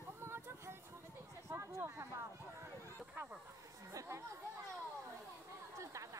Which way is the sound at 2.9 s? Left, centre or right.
Right.